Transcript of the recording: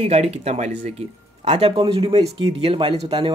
ये गाड़ी कितना माइलेज देगी। आज आपको हम इस वीडियो में इसकी रियल माइलेज बताने।